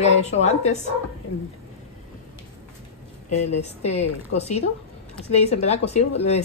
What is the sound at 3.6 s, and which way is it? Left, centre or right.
A man's voice, centre.